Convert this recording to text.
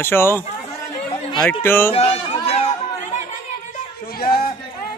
আসো আরেকটু। সোজা।